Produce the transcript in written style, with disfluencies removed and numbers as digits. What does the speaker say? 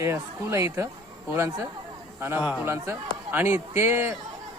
School आहे इथं पोरांचं, अनाथ मुलांचं आणि ते.